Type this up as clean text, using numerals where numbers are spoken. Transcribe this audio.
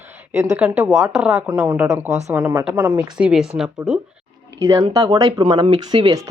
ఎందుకంటే వాటర్ రాకుండా ఉండడం కోసం అన్నమాట మనం మిక్సీ వేసినప్పుడు. ఇదంతా కూడా ఇప్పుడు మనం మిక్సీ వేస్తాం.